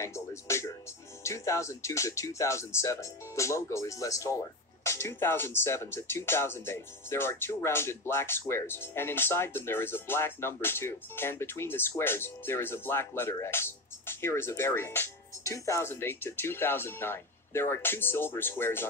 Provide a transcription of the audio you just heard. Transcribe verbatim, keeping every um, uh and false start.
Is bigger. two thousand two to two thousand seven, the logo is less taller. two thousand seven to two thousand eight, there are two rounded black squares, and inside them there is a black number two, and between the squares, there is a black letter X. Here is a variant. two thousand eight to two thousand nine, there are two silver squares on.